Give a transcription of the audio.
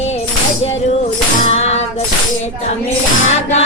નજરો લાગશે. તમે આગા.